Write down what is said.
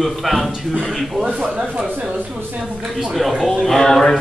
Have found two people. Well, that's what I was saying, let's do a sample Bitcoin. You spent a whole year.